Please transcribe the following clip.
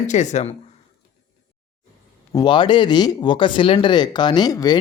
చేశాము. వాడేది ఒక సిలిండరే కానీ.